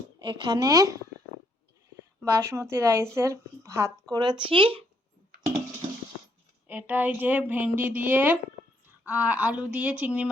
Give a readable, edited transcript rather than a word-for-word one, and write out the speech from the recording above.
এখানে বাসমতি রাইসের ভাত করেছি। এটাই যে ভেন্ডি দিয়ে আর আলু দিয়ে চিংড়ি।